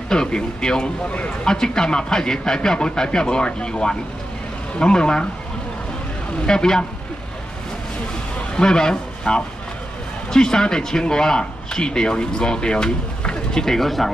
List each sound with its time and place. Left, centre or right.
0.1 s speech: centre
1.0 s speech: left
1.5 s speech: centre
6.4 s speech: centre
8.5 s speech: centre